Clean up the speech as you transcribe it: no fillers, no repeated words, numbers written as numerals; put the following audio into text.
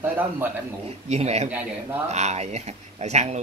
Tới đó mệt em ngủ. Nhưng mà em nhà vợ em đó. À vậy là sang luôn.